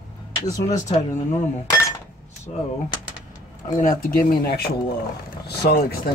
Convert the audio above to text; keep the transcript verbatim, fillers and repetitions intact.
This one is tighter than normal. So I'm gonna have to get me an actual uh, solid extension.